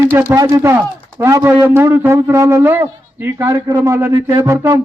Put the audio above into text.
బాధ్యత రాబోయే 3 సంవత్సరాలలో ఈ కార్యక్రమాలన్నీ చేపడతాం.